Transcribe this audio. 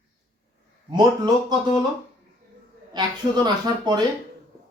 মোট লোক কত হলো? 100 জন আসার পরে।